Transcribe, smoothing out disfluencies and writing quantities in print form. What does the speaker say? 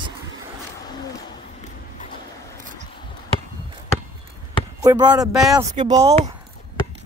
We brought a basketball.